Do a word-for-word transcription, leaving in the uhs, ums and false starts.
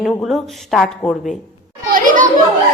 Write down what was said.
মেনুগুলো start করবে।